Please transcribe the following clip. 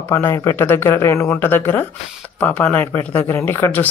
పాపానాయుడుపేట దగ్గర, రేణిగుంట దగ్గర పాపానాయుడుపేట దగ్గర అండి. ఇక్కడ చూసారు.